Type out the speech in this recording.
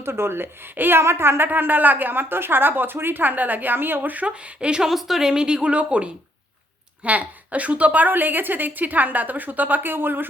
ডললে। এই আমার ঠান্ডা ঠান্ডা লাগে, আমার তো সারা বছরই ঠান্ডা লাগে। আমি অবশ্য এই সমস্ত রেমেডিগুলো করি। হ্যাঁ, সুতপারও লেগেছে দেখছি ঠান্ডা, তবে সুতপাকেও বলবো।